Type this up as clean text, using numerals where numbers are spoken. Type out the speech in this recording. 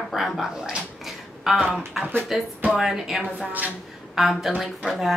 Brand, by the way. I put this on Amazon. The link for that.